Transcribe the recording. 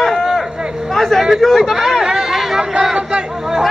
阿成佢。